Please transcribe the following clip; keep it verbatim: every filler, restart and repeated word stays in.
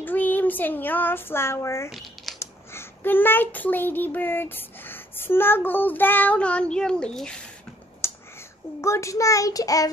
Dreams in your flower. Good night, ladybirds. Snuggle down on your leaf. Good night, everyone.